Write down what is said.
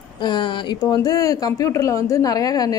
இப்போ வந்து கம்ப்யூட்டரில் வந்து நிறையா.